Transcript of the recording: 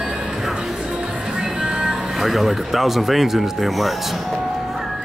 I got like 1,000 veins in this damn wax.